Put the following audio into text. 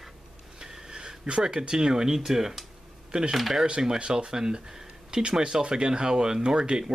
Before I continue, I need to finish embarrassing myself and teach myself again how a NOR gate